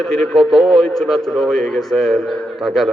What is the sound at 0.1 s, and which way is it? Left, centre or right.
A man's voice, centre.